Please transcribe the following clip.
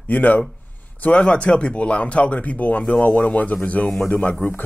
You know? So that's why I tell people, like, I'm talking to people, I'm doing my one-on-ones over Zoom, I'm doing my group